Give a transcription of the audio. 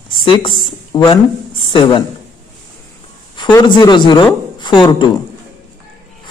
617 40042.